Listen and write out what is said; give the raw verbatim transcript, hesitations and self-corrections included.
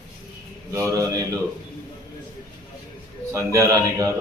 గౌరవనీయులు సంధ్యారాణి గారు.